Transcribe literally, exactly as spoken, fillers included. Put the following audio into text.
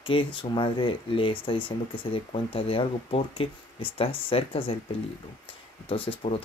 Que su madre le está diciendo que se dé cuenta de algo porque está cerca del peligro. Entonces, por otra